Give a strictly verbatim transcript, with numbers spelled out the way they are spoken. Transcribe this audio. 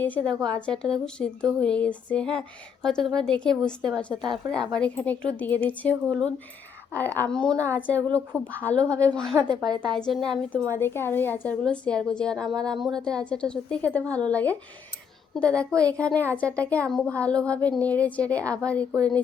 এসে দেখো আচারটা দেখো সিদ্ধ হয়ে এসছে, হ্যাঁ হয়তো তোমরা দেখে বুঝতে পারছো। তারপরে আবার এখানে একটু দিয়ে দিচ্ছে হলুদ। আর আম্মু না আচারগুলো খুব ভালোভাবে বানাতে পারে, তাই জন্য আমি তোমাদেরকে আরও এই আচারগুলো শেয়ার করছি, কারণ আমার আম্মুর হাতের আচারটা সত্যিই খেতে ভালো লাগে। তো দেখো এখানে আচারটাকে আম্মু ভালোভাবে নেড়ে চেড়ে আবার এ করে নিচ্ছে।